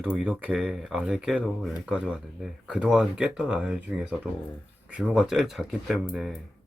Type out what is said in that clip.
또 이렇게 알을 깨러 여기까지 왔는데 그동안 깼던 알 중에서도 규모가 제일 작기 때문에.